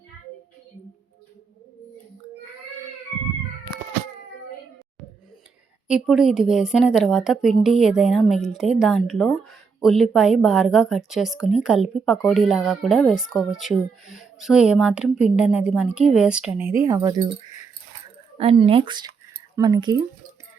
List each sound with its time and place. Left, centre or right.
5.9 s a woman's voice: centre
18.3 s speech: right